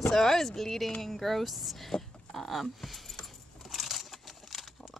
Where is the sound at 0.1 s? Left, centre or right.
Centre.